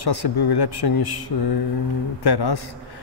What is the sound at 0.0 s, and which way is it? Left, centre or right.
A man's voice, left.